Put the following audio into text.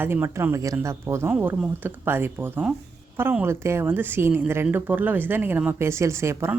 பாதி மட்டும் நம்மளுக்கு இருந்தால் போதும். ஒரு முகத்துக்கு பாதி போதும். அப்புறம் உங்களுக்கு தேவை வந்து சீனி. இந்த ரெண்டு பொருளை வச்சு தான் இன்றைக்கி நம்ம ஃபேஷியல் செய்ய போகிறோம்.